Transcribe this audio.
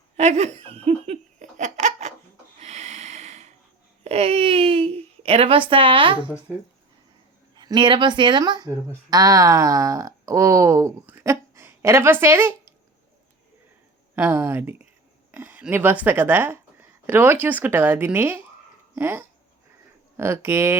ఎర్రబస్తా, నీ ఎర్రబస్తా ఏదమ్మా? ఓ ఎర్రబస్తా ఏది? అది నీ బస్తా కదా, రోజు చూసుకుంటావా దీన్ని? ఓకే.